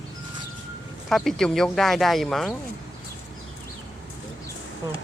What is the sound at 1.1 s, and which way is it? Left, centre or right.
Speech, centre.